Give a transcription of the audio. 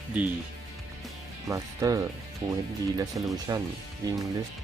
HD Master Full HD Resolution English.